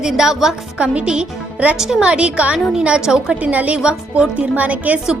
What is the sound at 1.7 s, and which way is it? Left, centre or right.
Speech, centre.